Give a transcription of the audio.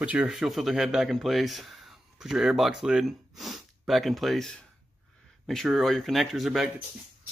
Put your fuel filter head back in place. Put your airbox lid back in place. Make sure all your connectors are back.